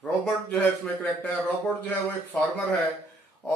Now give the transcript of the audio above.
Robert जो है इसमें करेक्ट है। रॉबर्ट जो है वो एक फार्मर है।